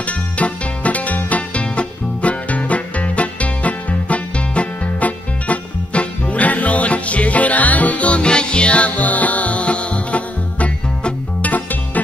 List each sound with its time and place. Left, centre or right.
0.0 s music: left